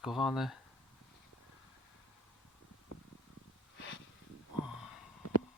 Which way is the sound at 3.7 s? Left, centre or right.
Left.